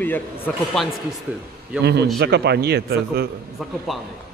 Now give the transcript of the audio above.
Як закопанський стиль. Я в Польщі Закопань є. Закопаний.